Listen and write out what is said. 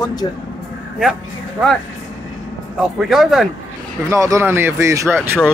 Yep, right. Off we go then. We've not done any of these retro